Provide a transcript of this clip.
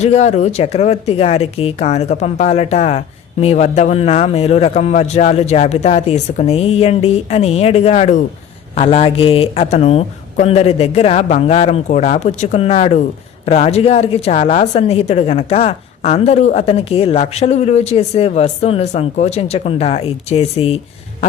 రాజుగారు చక్రవర్తి గారికి కానుక పంపాలట. మీ వద్ద ఉన్న మేలు రకం వజ్రాలు జాబితా తీసుకుని ఇయ్యండి అని అడిగాడు. అలాగే అతను కొందరి దగ్గర బంగారం కూడా పుచ్చుకున్నాడు. రాజుగారికి చాలా సన్నిహితుడు గనక అందరూ అతనికి లక్షలు విలువ చేసే వస్తువులను సంకోచించకుండా ఇచ్చేసి.